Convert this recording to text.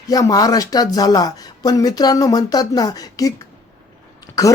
या महाराष्ट्रात झाला. पण मित्रांनो, म्हणतात ना की खरं.